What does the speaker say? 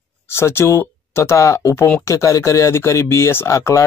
सचिव तथा उपमुख्य कार्यकारी अधिकारी BS Aklad.